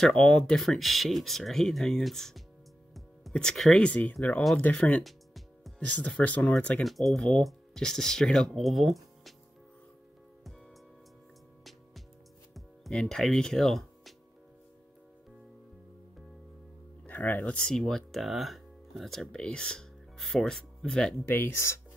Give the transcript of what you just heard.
They're all different shapes, right? I mean, it's crazy. They're all different. This is the first one where it's like an oval, just a straight up oval. And Tyreek Hill. All right, let's see what, that's our base. Fourth vet base.